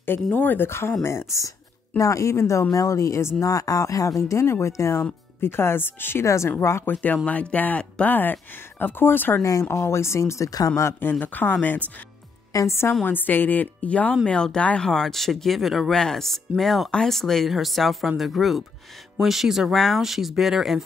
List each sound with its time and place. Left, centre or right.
0.0 s speech: left
0.7 s a woman's voice: left
3.4 s a woman's voice: left
6.2 s a woman's voice: left
6.9 s speech: left
9.4 s speech: left
11.0 s speech: left
12.5 s a woman's voice: left
13.0 s speech: left; by 20.8 s centre